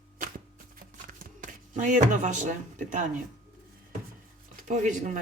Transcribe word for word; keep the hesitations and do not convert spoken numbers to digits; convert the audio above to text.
Na jedno Wasze pytanie. Odpowiedź numer